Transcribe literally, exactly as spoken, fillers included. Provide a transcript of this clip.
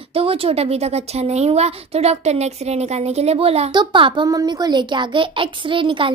तो वो चोट अभी तक अच्छा नहीं हुआ, तो डॉक्टर ने एक्सरे निकालने के लिए बोला। तो पापा मम्मी को लेके आ गए एक्सरे निकालने।